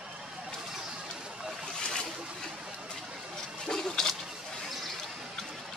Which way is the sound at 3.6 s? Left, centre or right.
Left.